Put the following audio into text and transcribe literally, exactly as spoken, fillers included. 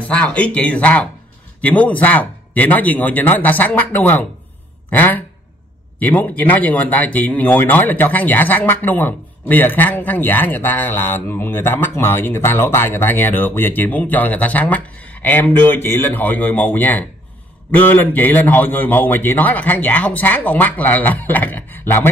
Sao? Ý chị là sao? Chị muốn làm sao? Chị nói gì ngồi chị nói người ta sáng mắt đúng không? Hả? Chị muốn chị nói gì ngồi người ta, chị ngồi nói là cho khán giả sáng mắt đúng không? Bây giờ khán khán giả người ta là người ta mắt mờ nhưng người ta lỗ tai người ta nghe được. Bây giờ chị muốn cho người ta sáng mắt, em đưa chị lên hội người mù nha. Đưa lên chị lên hội người mù mà chị nói mà khán giả không sáng con mắt là là là, là mấy.